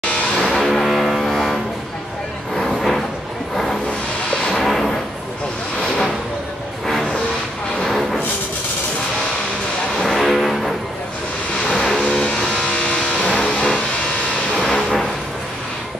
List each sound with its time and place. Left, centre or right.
0.0 s cattle: centre
0.6 s music: centre
2.5 s vehicle: centre
4.6 s music: centre
7.8 s a sound: centre
9.9 s music: centre
11.6 s vehicle: centre
14.7 s music: centre